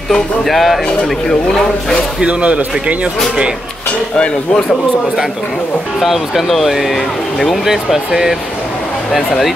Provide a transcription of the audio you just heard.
Ya hemos elegido uno, hemos cogido uno de los pequeños porque, a ver, los bowls tampoco somos tantos, ¿no? Estamos buscando legumbres para hacer la ensaladita.